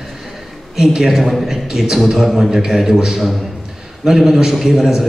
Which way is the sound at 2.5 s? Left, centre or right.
Right.